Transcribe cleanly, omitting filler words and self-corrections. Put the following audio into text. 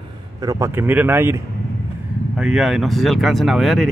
Pero para que miren ahí, ahí, no sé si alcancen a ver.